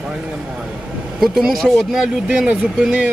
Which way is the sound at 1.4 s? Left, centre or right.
Centre.